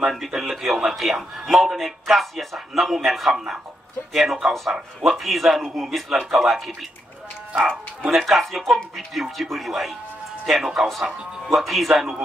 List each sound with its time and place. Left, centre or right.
0.0 s a man's voice: centre
7.5 s speech: right
8.1 s a man's voice: centre